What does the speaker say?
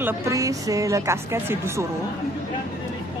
Le prix, c'est la casquette, c'est 12 euros.